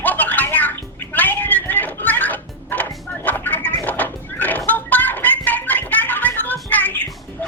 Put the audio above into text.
พูดกับใครอ่ะไม่ หนูเปิดไม่เป็นเหมือนกันไม่รู้ไง